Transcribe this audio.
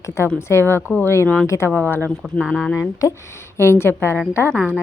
సేవకు నేను అంకితం అవ్వాలనుకుంటున్నాను అని అంటే ఏం చెప్పారంట నాన్న.